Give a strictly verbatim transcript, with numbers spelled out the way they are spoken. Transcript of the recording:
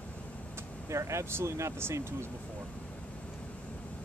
They are absolutely not the same two as before.